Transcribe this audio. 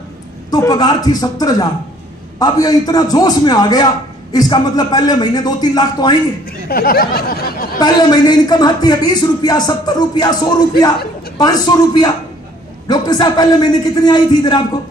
तो पगार थी 70,000। अब ये इतना जोश में आ गया, इसका मतलब पहले महीने 2-3 लाख तो आएंगे। पहले महीने इनकम आती है 20 रुपया, 70 रुपया, 100 रुपया, 500 रुपया। डॉक्टर साहब पहले महीने कितनी आई थी इधर आपको?